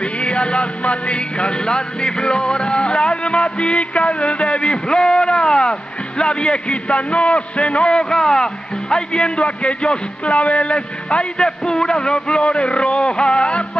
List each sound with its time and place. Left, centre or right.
0.2 s music: left